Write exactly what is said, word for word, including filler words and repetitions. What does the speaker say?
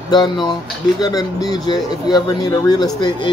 Don't know. Bigger than D J. If you ever need a real estate agent.